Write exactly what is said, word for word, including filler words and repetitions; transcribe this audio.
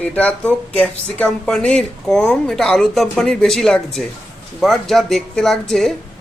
এটা তো ক্যাপসিকাম পনির কম, এটা আলুর দম পনির বেশি লাগছে, বাট যা দেখতে লাগছে।